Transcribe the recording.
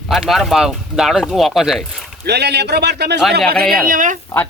આજ મારો દાડો જ ઓકો છે. લે લે, નેકરો બાર તમે શું કરો? આ નીકળે યાર. હવે? આ.